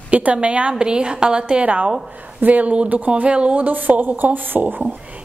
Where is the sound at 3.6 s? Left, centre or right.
Right.